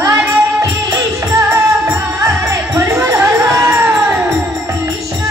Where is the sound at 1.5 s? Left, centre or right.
Right.